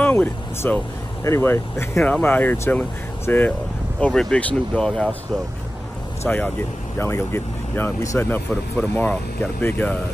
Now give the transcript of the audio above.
With it. So anyway, I'm out here chilling. Said over at Big Snoop Dogg house. So that's how y'all get it. Y'all ain't gonna get it. Y'all, we setting up for tomorrow. Got a big